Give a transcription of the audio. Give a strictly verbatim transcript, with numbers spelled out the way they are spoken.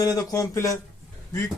De komple büyük.